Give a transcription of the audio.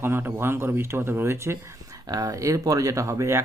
একটা ভয়ঙ্কর বৃষ্টিপাত রয়েছে। এরপরে যেটা হবে, 1